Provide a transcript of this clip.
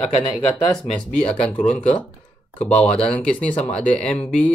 Akan naik ke atas, mass B akan turun ke bawah. Dalam kes ni sama ada MB.